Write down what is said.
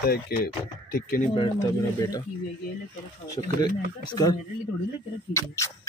है कि टिक के नहीं बैठता मेरा बेटा। शुक्र इसका। मेरे लिए थोड़ी लेके रखी।